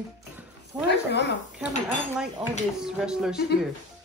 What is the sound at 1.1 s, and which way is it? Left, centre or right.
Speech, left.